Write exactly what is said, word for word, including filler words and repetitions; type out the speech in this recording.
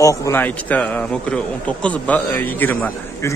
Oq bilan ikkita мокрый o'n to'qqiz va yigirma.